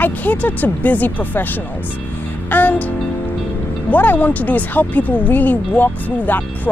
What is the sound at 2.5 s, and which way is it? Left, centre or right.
Music, left.